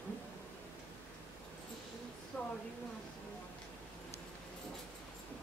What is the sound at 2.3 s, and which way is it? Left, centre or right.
Speech, left.